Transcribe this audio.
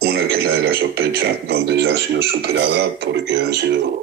Una que es la de la sospecha, donde ya ha sido superada porque han sido